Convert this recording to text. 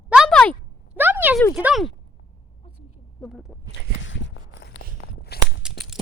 Dawaj! Do mnie rzuć, do mnie! Dobra.